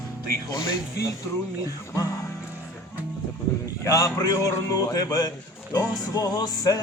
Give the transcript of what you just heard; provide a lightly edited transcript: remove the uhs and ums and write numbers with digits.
Тихо, не вітру, ні хмар. Я пригорну тебе до свого серця.